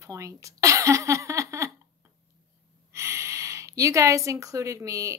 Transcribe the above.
Point. You guys included me.